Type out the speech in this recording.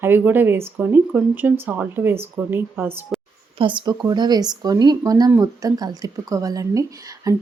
అవి కూడా వేసుకొని కొంచెం సాల్ట్ వేసుకొని పసుపు కూడా వేసుకొని మనం మొత్తం కలితిప్పుకోవాలండి. అంటే.